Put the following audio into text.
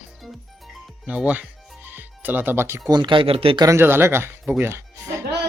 नव्वा. चला आता बाकी कोण काय करते. करंजा झाल्या का बघूया.